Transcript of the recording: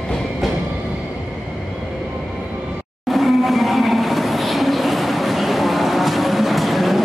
(no speech)